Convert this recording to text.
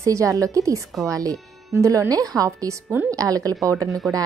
జార్లోకి తీసుకోవాలి. ఇందులోనే half tea spoon యాలకుల పౌడర్ని కూడా